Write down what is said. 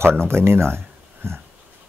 ผ่อนลงไปนิดหน่อย